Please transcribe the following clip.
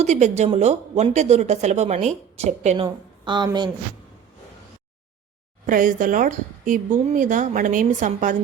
సూది బెజ్జములో ఒంటె దూరుట సులభమని చెప్పెను. Amen. Praise the Lord. ఈ భూమి మీద మనమేమి.